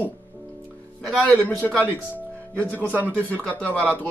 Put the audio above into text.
Nèg la rele, Mesye Calix, yo di konsa nou te fil kat travay la twò.